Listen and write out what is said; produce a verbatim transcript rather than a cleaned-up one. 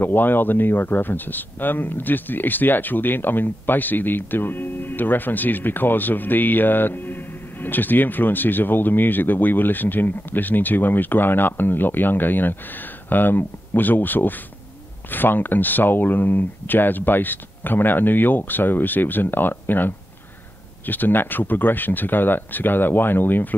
But why all the New York references? Um, just the, it's the actual. The, I mean, basically the, the, the reference is because of the uh, just the influences of all the music that we were listening to, listening to when we was growing up and a lot younger. You know, um, was all sort of funk and soul and jazz based coming out of New York. So it was it was an uh, you know just a natural progression to go that to go that way, and all the influences.